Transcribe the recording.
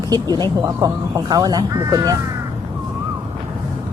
คิดอยู่ในหัวของเขาอะนะบุคคลเนี้ย